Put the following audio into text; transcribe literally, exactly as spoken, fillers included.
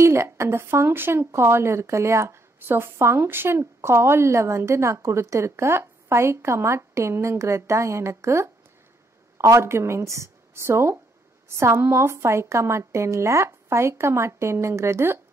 கீழே அந்த ஃபங்க்ஷன் கால் இருக்கு இல்லையா, ஸோ ஃபங்க்ஷன் காலில் வந்து நான் கொடுத்துருக்க ஃபைவ் கமா டென்னுங்கிறது தான் எனக்கு arguments. So sum of five comma டென்னில் ஃபைவ் கமா டென்னுங்கிறது.